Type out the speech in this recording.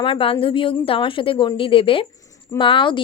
আমার বান্ধবীও কিন্তু আমার সাথে গন্ডি দেবে, মাও।